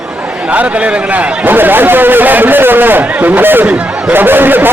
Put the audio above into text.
உங்க நாய்க்காக எல்லாம் முன்னேறி வரணும். தென்காசி. சகோதரிகள்.